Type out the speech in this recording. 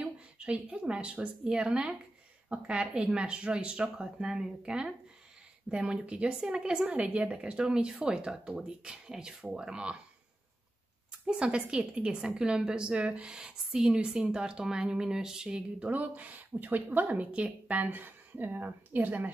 És ha így egymáshoz érnek, akár egymásra is rakhatnám őket, de mondjuk így összeérnek, ez már egy érdekes dolog, így folytatódik egy forma. Viszont ez két egészen különböző színű, színtartományú, minőségű dolog, úgyhogy valamiképpen érdemes.